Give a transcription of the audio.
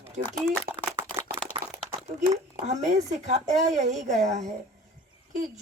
क्योंकि हमें सिखाया यही गया है कि।